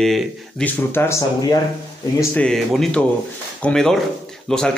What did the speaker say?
Disfrutar, saborear en este bonito comedor. Los